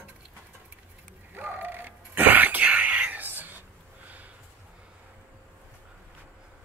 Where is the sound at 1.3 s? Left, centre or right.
Right.